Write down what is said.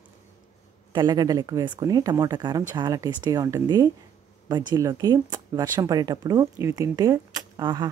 తెల్లగడ్డలు ఎక్కువ వేసుకుని టమోటా కారం చాలా టేస్టీగా ఉంటుంది. బజ్జీల్లోకి వర్షం పడేటప్పుడు ఇవి తింటే ఆహా.